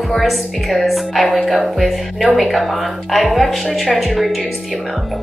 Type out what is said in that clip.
Course, because I wake up with no makeup on. I'm actually trying to reduce the amount of